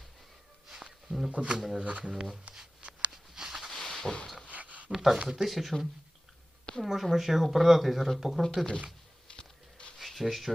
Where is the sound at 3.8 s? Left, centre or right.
Centre.